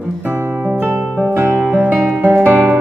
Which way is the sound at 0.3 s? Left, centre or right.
Right.